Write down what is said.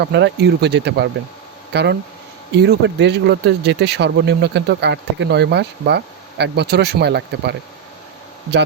আপনারা ইউরোপে যেতে পারবেন। কারণ ইউরোপের দেশগুলোতে যেতে সর্বনিম্ন কিন্তু 8 থেকে 9 মাস বা 1 বছরও সময় লাগতে পারে।